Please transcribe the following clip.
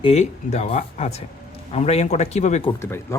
এ দেওয়া আছে। আমরা এই অঙ্কটা কীভাবে করতে পারি?